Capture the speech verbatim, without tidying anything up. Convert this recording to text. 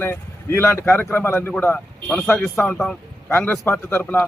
ఇలాంటి కార్యక్రమాలన్నీ కూడా కొనసాగిస్తూ ఉంటాం కాంగ్రెస్ పార్టీ తరఫున.